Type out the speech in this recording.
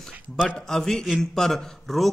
But अभी इन पर रोक।